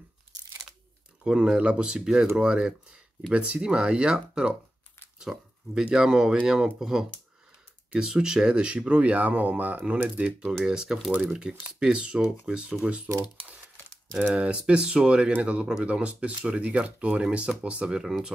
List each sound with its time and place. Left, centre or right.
1.2 s speech: centre
14.3 s speech: centre